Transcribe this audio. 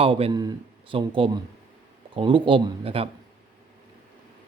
เป็นทรงกลม ของลูกอมนะครับ